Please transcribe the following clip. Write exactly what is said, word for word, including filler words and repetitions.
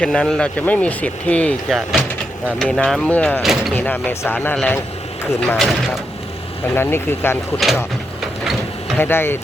ช่นนั้นเราจะไม่มีสิทธิ์ที่จะ เอ่อมีน้ำเมื่อมีนาเมษาหน้าแล้งคืนมานะครับ ดังนั้นนี่คือการขุดเจาะ ให้ได้